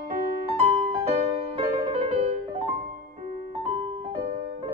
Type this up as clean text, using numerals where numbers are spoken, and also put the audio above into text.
(no speech)